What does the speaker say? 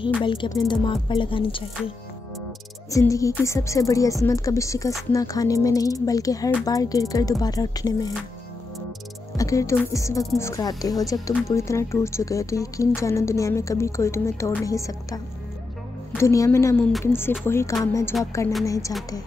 बल्कि अपने दिमाग पर लगानी चाहिए। ज़िंदगी की सबसे बड़ी अज़मत कभी शिकस्त ना खाने में नहीं, बल्कि हर बार गिरकर दोबारा उठने में है। अगर तुम इस वक्त मुस्कुराते हो जब तुम पूरी तरह टूट चुके हो, तो यकीन जानो दुनिया में कभी कोई तुम्हें तोड़ नहीं सकता। दुनिया में नामुमकिन सिर्फ वही काम है जो आप करना नहीं चाहते।